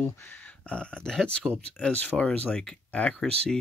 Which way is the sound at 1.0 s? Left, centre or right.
Centre.